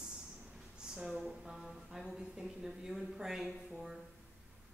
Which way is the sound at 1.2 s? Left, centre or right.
Centre.